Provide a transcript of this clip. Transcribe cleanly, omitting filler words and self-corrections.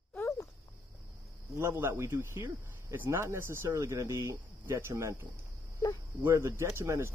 Level that we do here, it's not necessarily going to be detrimental. Where the detriment is